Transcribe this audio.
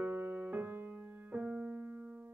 (no speech)